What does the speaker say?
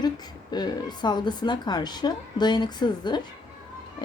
Salgısına karşı dayanıksızdır.